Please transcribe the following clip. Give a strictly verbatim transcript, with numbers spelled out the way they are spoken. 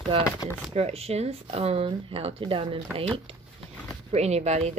Got instructions on how to diamond paint for anybody.